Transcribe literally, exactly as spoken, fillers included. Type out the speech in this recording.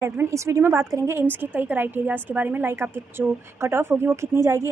Everyone, इस video में बात करेंगे एम्स के कई क्राइटेरियाज के बारे में, लाइक आपकी जो कट ऑफ होगी वो कितनी जाएगी।